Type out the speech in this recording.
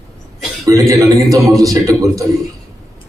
ಬೆಳಿಗ್ಗೆ ನನಗಿಂತ ಮೊದಲು ಸೆಟ್ಟಿಗೆ ಬರ್ತಾರೆ ಇವರು.